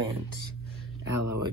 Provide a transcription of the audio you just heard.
Aloe.